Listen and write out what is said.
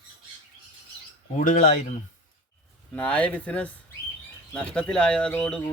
കൂടുകളായിരുന്നു. നായ ബിസിനസ് നഷ്ടത്തിലായതോടുകൂടി.